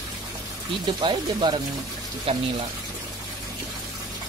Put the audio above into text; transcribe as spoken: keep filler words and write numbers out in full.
Hidup aja dia bareng ikan nila.